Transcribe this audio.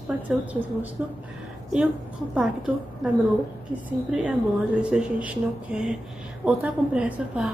Pode ser o translúcido. E o compacto da Melo, que sempre é bom. Às vezes a gente não quer ou tá com pressa pra